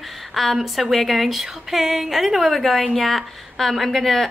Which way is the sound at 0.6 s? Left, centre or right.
Centre.